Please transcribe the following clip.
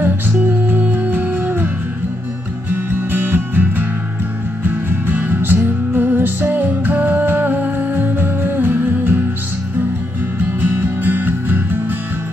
Shambhu Shankar Namah Shivaya.